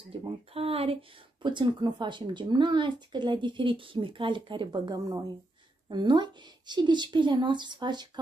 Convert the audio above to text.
De mâncare, puțin că nu facem gimnastică, de la diferite chimicale care băgăm noi în noi și deci pielea noastră se face ca